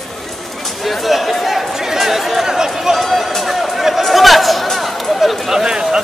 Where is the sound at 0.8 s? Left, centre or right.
Centre.